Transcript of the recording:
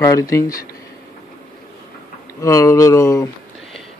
Party things. A little.